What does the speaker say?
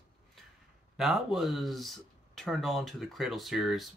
Now, I was turned on to the Cradle series.